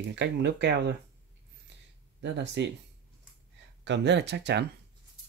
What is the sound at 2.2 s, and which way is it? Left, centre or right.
Speech, right.